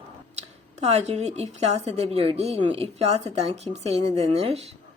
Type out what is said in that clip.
Tacir iflas edebilir, değil mi? İflas eden kimseye ne denir?